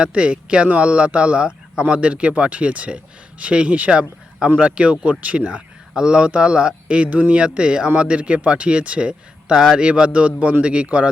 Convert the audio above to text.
কেন আল্লাহ তাআলা আমাদেরকে পাঠিয়েছে সেই হিসাব আমরা কেউ করছি না। আল্লাহ তাআলা এই দুনিয়াতে আমাদেরকে পাঠিয়েছে তার ইবাদত বন্দেগী করার।